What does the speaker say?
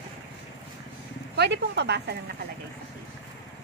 Pwede pong pabasa ng nakalagay sa cake.